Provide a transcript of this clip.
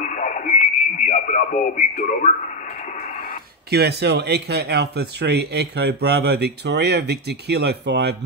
India Bravo Victor, over. QSL Echo Alpha 3 Echo Bravo Victoria, Victor Kilo 5.